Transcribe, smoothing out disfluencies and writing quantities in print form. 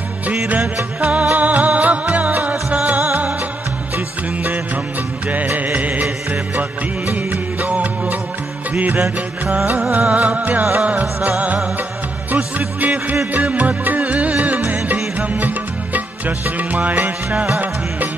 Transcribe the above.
भी रखा प्यासा, जिसने हम जैसे फ़कीरों को भी रखा प्यासा, उसकी खिदमत में भी हम चश्माए शाही।